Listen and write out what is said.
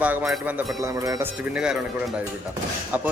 ഭാഗമായിട്ട് ബന്ധപ്പെട്ടുള്ള നമ്മുടെ ഡസ്റ്റ്ബിന്റെ കാര്യങ്ങളൊക്കെ ഇവിടെ ഉണ്ടായിരിക്കും കേട്ടോ. അപ്പോൾ.